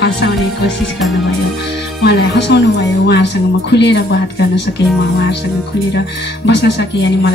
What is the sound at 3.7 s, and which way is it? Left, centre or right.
Speech, left.